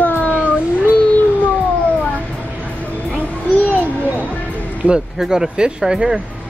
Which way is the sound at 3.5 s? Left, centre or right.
Left.